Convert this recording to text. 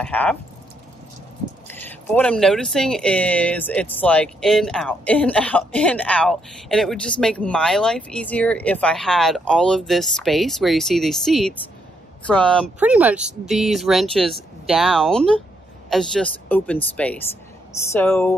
I have. But what I'm noticing is it's like in, out, in, out, in, out. And it would just make my life easier if I had all of this space where you see these seats from pretty much these wrenches down as just open space. So